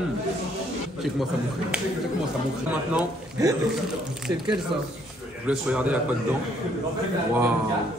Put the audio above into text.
Check-moi ça, mon frère. Check-moi ça, mon frère. Maintenant, C'est lequel ça? Je vous laisse regarder à quoi dedans. Waouh.